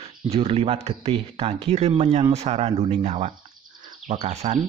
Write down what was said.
Njur liwat getih kakirim menyang saranduning awak. Wekasan.